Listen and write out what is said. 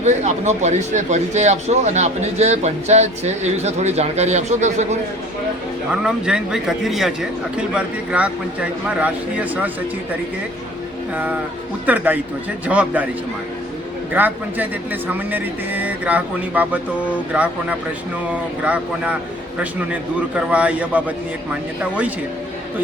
આપનો પરિચય આપશો અને આપની જે પંચાયત છે એ વિશે થોડી જાણકારી આપશો દર્શકોને? મારું નામ જયંતભાઈ કથિરિયા છે. અખિલ ભારતીય ગ્રાહક પંચાયતમાં રાષ્ટ્રીય સહસચિવ તરીકે ઉત્તરદાયિત્વ છે, જવાબદારી છે મારી. ગ્રાહક પંચાયત એટલે સામાન્ય રીતે ગ્રાહકોની બાબતો, ગ્રાહકોના પ્રશ્નો, ગ્રાહકોના પ્રશ્નોને દૂર કરવા એ બાબતની એક માન્યતા હોય છે. તો.